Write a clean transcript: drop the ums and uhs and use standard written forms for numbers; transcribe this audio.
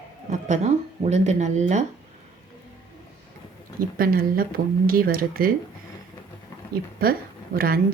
அப்போ தான் உளுந்து நல்லா இப்போ நல்லா பொங்கி வருது. இப்போ ஒரு 5